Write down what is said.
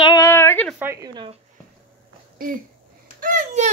So, I'm gonna fight you now.